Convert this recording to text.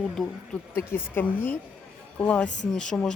Тут такі скам'ї класні, що можна.